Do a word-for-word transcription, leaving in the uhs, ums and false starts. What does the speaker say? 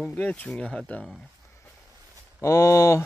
게 중요하다. 어.